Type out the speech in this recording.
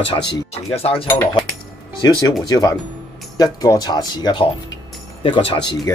茶匙嘅生抽落去，少少胡椒粉，一個茶匙嘅糖，一個茶匙嘅。